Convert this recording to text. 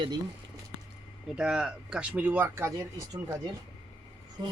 দিই। এটা কাশ্মীরি ওয়ার্ক কাজের, স্টোন কাজের।